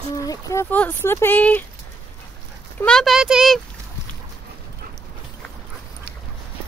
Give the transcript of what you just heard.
Alright, careful, it's slippy. Come on, Bertie.